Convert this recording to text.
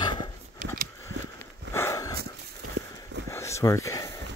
This work.